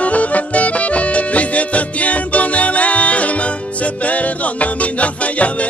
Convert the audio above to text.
Si heta tiempo ndévema che perdonamína jave.